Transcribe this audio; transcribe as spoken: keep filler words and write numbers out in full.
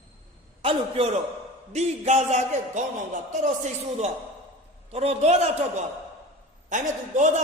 အဲ့လိုပြောတော့ဒီဂါဇာကခေါင်းဆောင်ကတော်တော်စိတ်ဆိုးသွားတော်တော်ဒေါသထွက်သွားတယ်။ဒါပေမဲ့သူဒေါသ